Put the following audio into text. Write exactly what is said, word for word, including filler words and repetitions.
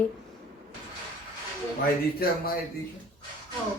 माहितीच्या माहिती. हो.